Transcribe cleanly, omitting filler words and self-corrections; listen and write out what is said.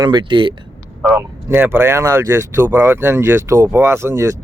పెట్టి నేను ప్రయాణాలు చేస్తూ, ప్రవచనం చేస్తూ, ఉపవాసం చేస్తూ.